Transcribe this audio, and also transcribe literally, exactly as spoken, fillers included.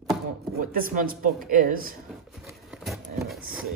What this month's book is. And let's see.